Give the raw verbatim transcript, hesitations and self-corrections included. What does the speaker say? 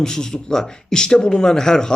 Olumsuzluklar, içte bulunan her